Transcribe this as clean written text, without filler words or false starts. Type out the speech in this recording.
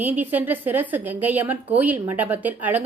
நீந்தி சென்ற சிரசு கங்கையம்மன் கோயில் மண்டபத்தில்.